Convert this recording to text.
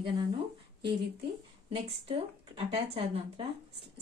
ಈಗ ನಾನು ಈ ರೀತಿ ನೆಕ್ಸ್ಟ್ ಅಟ್ಯಾಚ್ ಆದ ನಂತರ.